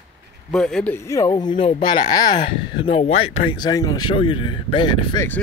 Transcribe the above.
But, it, you know, by the eye, you know, white paints ain't gonna show you the bad effects.